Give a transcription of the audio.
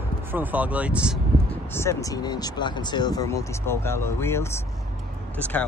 Front fog lights, 17-inch black and silver multi-spoke alloy wheels. This car